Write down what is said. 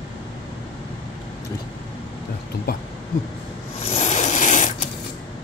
Tumpah.